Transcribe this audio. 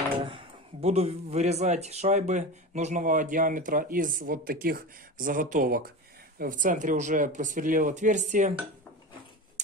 Буду вырезать шайбы нужного диаметра из вот таких заготовок. В центре уже просверлил отверстие.